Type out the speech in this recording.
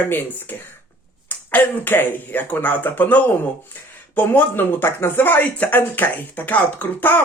Каменських. НК, як вона ота по-новому, по-модному так називається НК. Така от крута.